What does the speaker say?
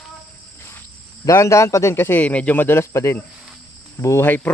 Dahan-dahan pa din kasi medyo madulas pa din. Buhay pro.